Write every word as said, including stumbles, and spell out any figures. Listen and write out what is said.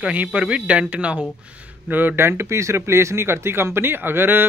कहीं पर भी डेंट ना हो। Dent piece replace नहीं करती कंपनी। अगर।